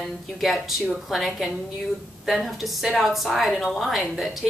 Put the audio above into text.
You get to a clinic and you then have to sit outside in a line that takes